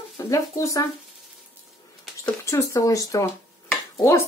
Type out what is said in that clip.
Для вкуса, чтобы чувствовалось, что